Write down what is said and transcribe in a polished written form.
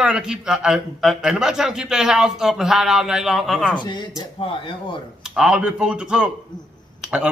Trying to keep, ain't nobody trying to keep their house up and hot all night long. What you said, that part in order. All this food to cook.